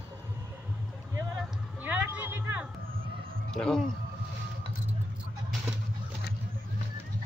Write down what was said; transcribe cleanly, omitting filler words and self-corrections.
ये वाला यहाँ रख लीजिए। देखो।